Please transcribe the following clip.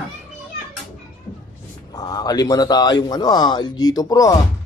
Makakalima na tayong ano ah, LG2 Pro ah.